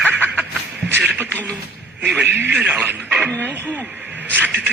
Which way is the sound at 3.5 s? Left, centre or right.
Left.